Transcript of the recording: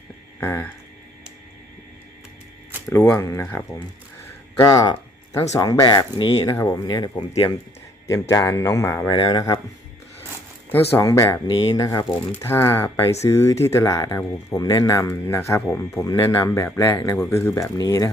ร่วงนะครับผม ก็ทั้งสองแบบนี้นะครับผมเนี่ยเดี๋ยวผมเตรียมจานน้องหมาไว้แล้วนะครับ ทั้งสองแบบนี้นะครับผมถ้าไปซื้อที่ตลาดนะครับผมแนะนำนะครับผมแนะนำแบบแรกนะผมก็คือแบบนี้นะ